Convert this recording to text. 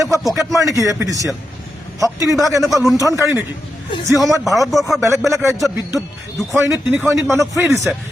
এনেকুৱা পকেটমাৰ নেকি APDCL? শক্তি বিভাগ এনেকুৱা লুণ্ঠনকাৰী নেকি? যি সময়ত ভাৰতবৰ্ষৰ বেলেগ বেলেগ ৰাজ্যত বিদ্যুৎ 200 ইউনিট, 300 ইউনিট মানুহক ফ্ৰী দিছে।